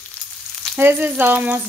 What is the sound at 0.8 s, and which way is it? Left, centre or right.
Speech, right.